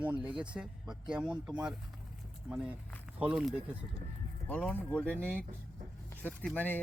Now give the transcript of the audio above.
কেমন লেগেছে বা কেমন তোমার মানে ফলন দেখেছো তুমি? ফলন গোল্ডেন এইট সত্যি মানে।